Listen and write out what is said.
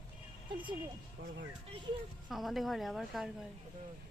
আমাদের ঘরে আবার কার ঘরে?